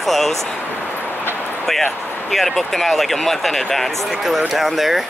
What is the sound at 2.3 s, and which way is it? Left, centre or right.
Speech, centre.